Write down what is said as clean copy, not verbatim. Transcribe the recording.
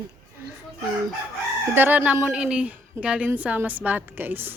Dara namon ini galing sa Masbate, guys.